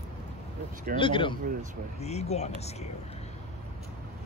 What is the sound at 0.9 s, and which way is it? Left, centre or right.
Speech, centre.